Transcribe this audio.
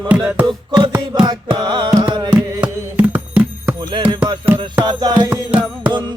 বলে দুঃখ দিবা কারে? ফুলের বাসর সাজাইলাম।